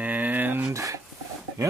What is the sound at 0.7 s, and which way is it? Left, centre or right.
Speech, right.